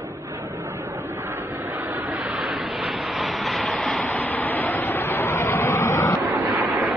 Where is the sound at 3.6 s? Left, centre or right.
Centre.